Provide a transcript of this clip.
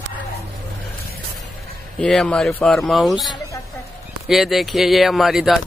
ये हमारे farm house, ये देखिए, ये हमारी दादी।